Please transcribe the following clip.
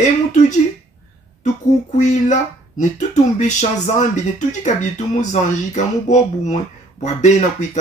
Emu tudi tukukuila ne tutumbisha Nzambi ne tudi kabidi tumuzanjika mu bobumue bua bena.